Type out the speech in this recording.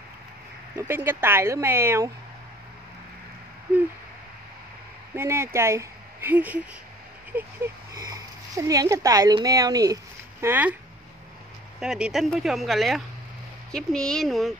หนูเป็นกระต่ายหรือแมว ไม่แน่ใจ เลี้ยงกระต่ายหรือแมวนี่ ฮะ สวัสดีท่านผู้ชมกันแล้ว คลิปนี้หนู